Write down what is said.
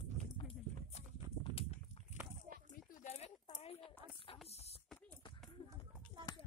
Me too, they're very tired.